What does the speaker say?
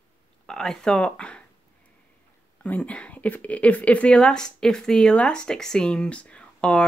I thought, I mean, if the elastic seams are